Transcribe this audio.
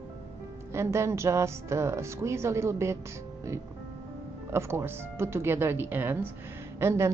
And then just squeeze a little bit, of course, put together the ends, and then